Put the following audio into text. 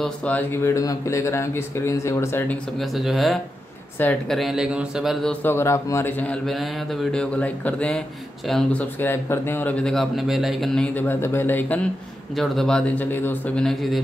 दोस्तों आज की वीडियो में आपके लेकर आया हूँ कि screen saver setting सब कैसे जो है सेट करें। लेकिन उससे पहले दोस्तों अगर आप हमारे चैनल पर नए हैं तो वीडियो को लाइक कर दें, चैनल को सब्सक्राइब कर दें और अभी तक आपने बेल आइकन नहीं दबाया तो बेल आइकन जरूर दबा दें। चलिए दोस्तों बिना किसी देरी।